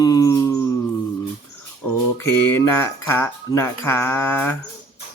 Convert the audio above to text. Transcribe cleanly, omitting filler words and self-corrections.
โอเคนะคะนะคะ